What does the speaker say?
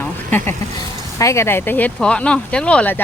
ใครก็ได้แต่เฮ็ดเพาะเนาะจักโลละจ้ะ